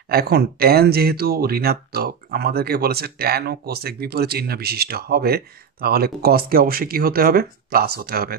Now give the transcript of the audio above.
এখন ট্যান যেহেতু ঋণাত্মক, আমাদেরকে বলেছে ট্যান ও কোসেক বিপরীত চিহ্ন বিশিষ্ট হবে, তাহলে কসকে অবশ্যই কি হতে হবে? প্লাস হতে হবে।